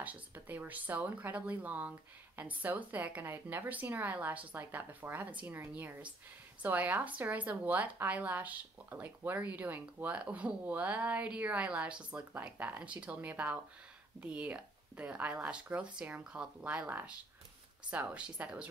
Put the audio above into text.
But they were so incredibly long and so thick, and I had never seen her eyelashes like that before. I haven't seen her in years. So I asked her, I said, what eyelash, like, what are you doing? Why do your eyelashes look like that? And she told me about the eyelash growth serum called Lilash. So she said it was